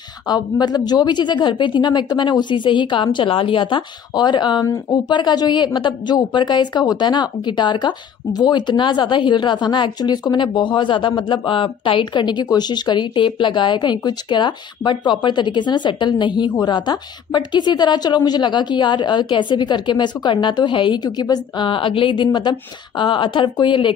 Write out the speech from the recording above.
मतलब जो भी चीज़ें घर पे थी ना, मैंने उसी से ही काम चला लिया था। और ऊपर का जो ये मतलब जो ऊपर का इसका होता है ना गिटार का, वो इतना ज़्यादा हिल रहा था ना एक्चुअली, इसको मैंने बहुत ज़्यादा मतलब टाइट करने की कोशिश करी, टेप लगाया, कहीं कुछ करा, बट प्रॉपर तरीके से ना सेटल नहीं हो रहा था। बट किसी तरह चलो मुझे लगा कि यार कैसे भी करके मैं इसको करना तो है ही, क्योंकि बस अगले ही दिन मतलब अथर्व को ये।